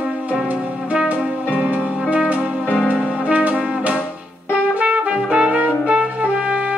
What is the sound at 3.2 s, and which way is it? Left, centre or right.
Brass instrument, right.